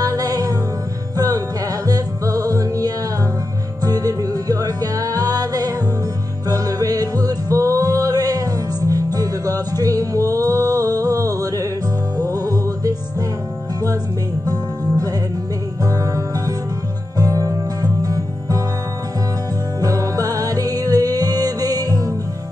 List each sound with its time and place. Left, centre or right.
0.0 s music: right
14.4 s music: right
19.8 s music: right